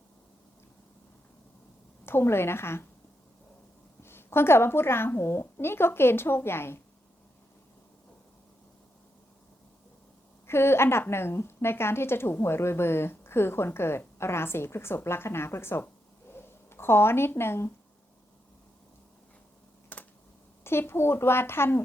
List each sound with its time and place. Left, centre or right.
2.0 s a woman's voice: left
4.0 s a woman's voice: left
10.4 s a woman's voice: left
16.3 s a sound: left
19.9 s computer keyboard: centre
20.7 s a woman's voice: left